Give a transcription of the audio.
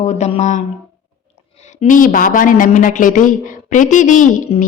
వద్దమ్మా. నీ బాబాని నమ్మినట్లయితే ప్రతిదీ నీ